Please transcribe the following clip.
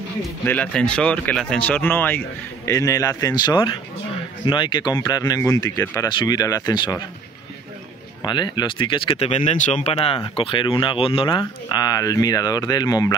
Del ascensor, que el ascensor no hay... En el ascensor no hay que comprar ningún ticket para subir al ascensor, ¿vale? Los tickets que te venden son para coger una góndola al mirador del Mont Blanc.